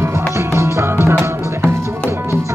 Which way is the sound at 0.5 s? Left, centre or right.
Right.